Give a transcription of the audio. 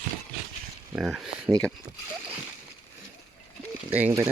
นี่ครับ แดงไป